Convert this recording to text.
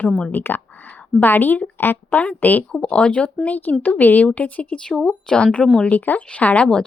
চন্দ্রমল্লিকা। বাড়ির এক প্রান্তে খুব অযত্নেই কিন্তু বেড়ে উঠেছে কিছু চন্দ্রমল্লিকা সারা বছর।